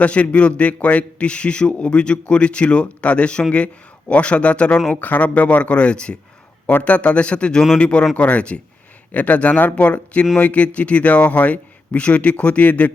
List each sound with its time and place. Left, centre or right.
0.0 s a man's voice: left